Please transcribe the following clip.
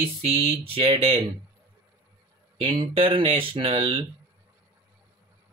ICZN, International.